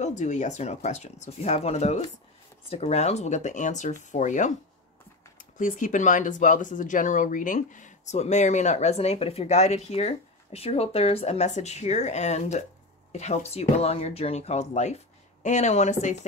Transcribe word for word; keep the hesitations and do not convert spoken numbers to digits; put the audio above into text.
We'll do a yes or no question. So if you have one of those, stick around. We'll get the answer for you. Please keep in mind as well, this is a general reading, so it may or may not resonate, but if you're guided here, I sure hope there's a message here and it helps you along your journey called life. And I want to say